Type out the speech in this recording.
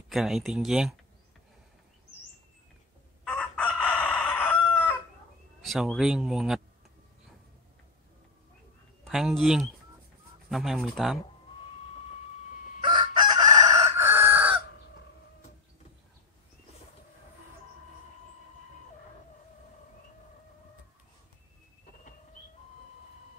Cai Lậy Tiền Giang. Sầu riêng mùa nghịch tháng Giêng năm 2018.